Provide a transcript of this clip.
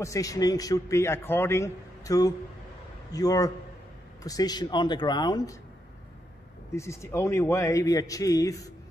Positioning should be according to your position on the ground. This is the only way we achieve.